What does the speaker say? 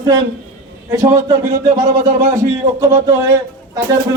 এই সমস্তের বিরুদ্ধে বারোবাজারবাসী ঐক্যবদ্ধ হয়ে তাদের।